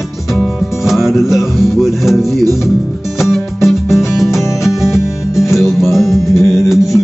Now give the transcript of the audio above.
Heart of love would have you held my hand and flew.